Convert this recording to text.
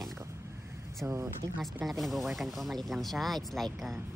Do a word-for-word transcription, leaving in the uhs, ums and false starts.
Ko. So, ito yung hospital na pinag-workan ko. Maliit lang siya. It's like uh,